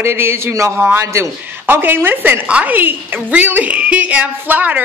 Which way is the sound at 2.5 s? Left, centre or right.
Centre.